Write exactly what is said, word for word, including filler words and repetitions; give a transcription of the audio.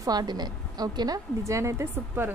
Forty nine. ఓకేనా? Design అయితే super.